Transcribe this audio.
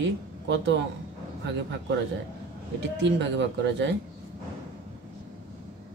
কত ভাগে ভাগ করা যায়? এটি 3 ভাগে ভাগ করা যায়।